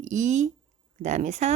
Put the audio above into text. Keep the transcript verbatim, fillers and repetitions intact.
이, 그 다음에 삼.